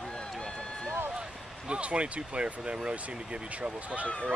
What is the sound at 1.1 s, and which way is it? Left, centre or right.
Speech, right.